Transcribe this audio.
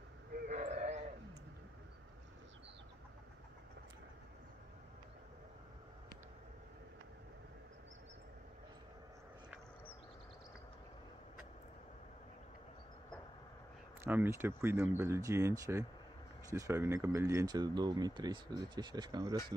Am niște pui din belgience. Știți prea bine că belgience de 2013 și aș cam vrea să